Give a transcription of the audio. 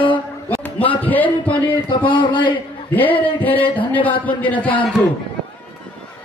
म फेरि पनि तपाईहरुलाई धेरै धेरै धन्यवाद पनि दिन चाहन्छु।